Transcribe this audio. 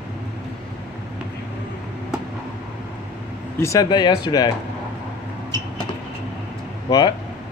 You said that yesterday. What?